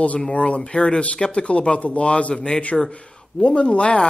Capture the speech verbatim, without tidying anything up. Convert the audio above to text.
And moral imperatives, skeptical about the laws of nature, woman